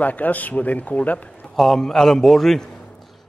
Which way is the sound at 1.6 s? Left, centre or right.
Centre.